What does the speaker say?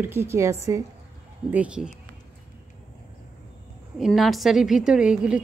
কি কি আছে দেখি। এই নার্সারির ভিতরে এইগুলি।